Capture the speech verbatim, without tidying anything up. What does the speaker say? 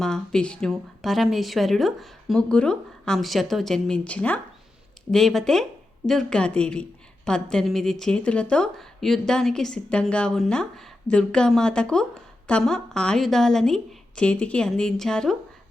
విష్ణు, పరమేశ్వరుడు ముగ్గురు అంశతో జన్మించిన దేవతే దుర్గాదేవి. పద్దెనిమిది చేతులతో యుద్ధానికి సిద్ధంగా ఉన్న దుర్గామాతకు తమ ఆయుధాలని చేతికి అందించారు.